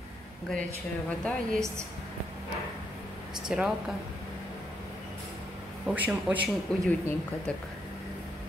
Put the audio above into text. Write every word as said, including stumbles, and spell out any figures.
Горячая вода есть, стиралка. В общем, очень уютненько так.